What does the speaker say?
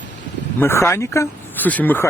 Механіка? В смысле механіка?